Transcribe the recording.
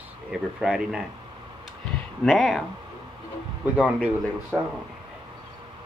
Every Friday night. Now, we're going to do a little song.